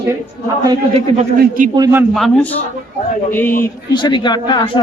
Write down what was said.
আপনারা একটু দেখতে পাচ্ছেন কি পরিমাণ মানুষ এই ফিশারি ঘাটটা আসলে।